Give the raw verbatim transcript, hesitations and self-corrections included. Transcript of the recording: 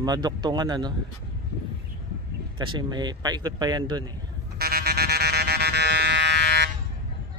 Maduktungan ano. Kasi may paikot pa yan dun eh.